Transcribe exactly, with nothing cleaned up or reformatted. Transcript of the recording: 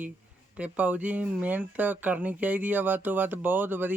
تے بھاؤ جی، محنت کرنی چاہیدی آ ودھ توں ودھ، بہت ودھیا۔